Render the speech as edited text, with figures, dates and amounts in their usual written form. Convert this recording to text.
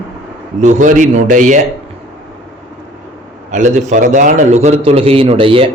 லுஹரினுடைய அல்லது ஃபரதான லுகர் தொழுகையினுடைய.